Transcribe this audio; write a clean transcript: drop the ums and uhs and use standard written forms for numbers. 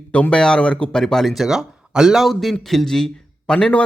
96 వరకు పరిపాలించగా, అల్లావుద్దీన్ ఖిల్జీ 12.